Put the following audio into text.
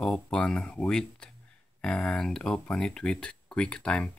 Open with, and open it with QuickTime.